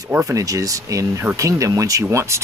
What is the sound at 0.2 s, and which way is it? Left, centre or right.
Speech, right.